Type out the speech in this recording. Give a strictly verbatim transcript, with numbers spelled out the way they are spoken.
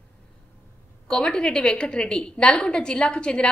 కోమటిరెడ్డి వెంకటరెడ్డి నల్గొండ జిల్లాకు చెందిన.